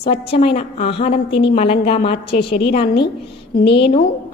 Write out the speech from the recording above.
స్వచ్ఛమైన ఆహారం తిని మలంగా మార్చే శరీరాన్ని నేను.